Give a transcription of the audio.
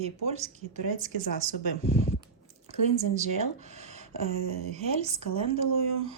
І польські, і турецькі засоби. Cleansing Gel, гель з календулою.